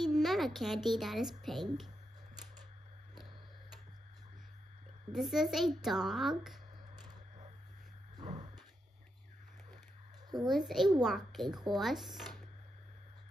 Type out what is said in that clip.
Another candy that is pink. This is a dog. Who is a walking horse.